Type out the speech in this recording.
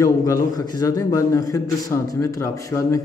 Уголока ки задем, баъд нахе 2 сантиметр обшивать.